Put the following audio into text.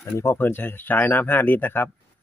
อันนี้พ่อเพลินใช้น้ำ5 ลิตรนะครับ